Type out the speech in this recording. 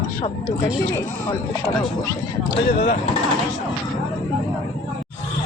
সব দোকানই অল্প স্বল্প বসে থাকে।